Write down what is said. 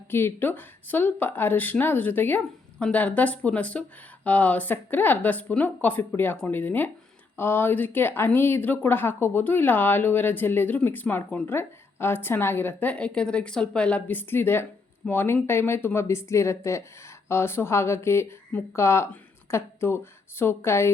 ಅಕ್ಕಿ ಹಿಟ್ಟು, ಸ್ವಲ್ಪ ಅರಿಶಿನ, ಅದ್ರ ಜೊತೆಗೆ ಒಂದು ಅರ್ಧ ಸ್ಪೂನಷ್ಟು ಸಕ್ಕರೆ, ಅರ್ಧ ಸ್ಪೂನು ಕಾಫಿ ಪುಡಿ ಹಾಕ್ಕೊಂಡಿದ್ದೀನಿ. ಇದಕ್ಕೆ ಹನಿ ಇದ್ದರೂ ಕೂಡ ಹಾಕೋಬೋದು, ಇಲ್ಲ aloe vera gel ಇದ್ದರೂ ಮಿಕ್ಸ್ ಮಾಡಿಕೊಂಡ್ರೆ ಚೆನ್ನಾಗಿರುತ್ತೆ. ಏಕೆಂದರೆ ಈಗ ಸ್ವಲ್ಪ ಎಲ್ಲ ಬಿಸಿಲಿದೆ, ಮಾರ್ನಿಂಗ್ ಟೈಮೇ ತುಂಬ ಬಿಸಿಲಿರುತ್ತೆ. ಸೊ ಹಾಗಾಗಿ ಮುಖ, ಕತ್ತು, ಸೊ ಕೈ.